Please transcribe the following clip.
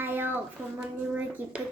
하여 부모님을 기쁘게.